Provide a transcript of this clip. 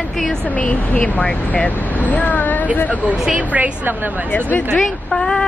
Kayo sa may Haymarket. Yan. It's a go. Same price lang naman. So, Yes, with drink pa!